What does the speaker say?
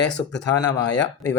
സുപ്രധാനമായ.